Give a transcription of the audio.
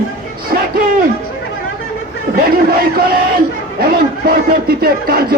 সেটি রেটিফাই করেন এবং পরবর্তীতে কার্য।